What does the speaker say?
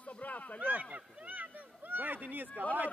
Собраться, Леха. Бей, Дениска, гай.